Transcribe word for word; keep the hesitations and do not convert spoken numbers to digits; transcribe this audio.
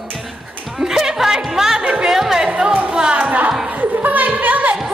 Nevajag mani filmēt tuvplānā! Nevajag filmēt.